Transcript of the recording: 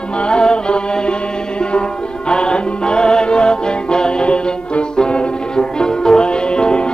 My life, and I'd rather die than to sit here and cry.